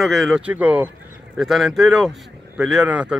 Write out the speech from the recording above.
Que los chicos están enteros, pelearon hasta el